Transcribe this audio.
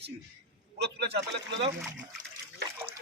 পুরো তুলে চাতালে তুলে দাও।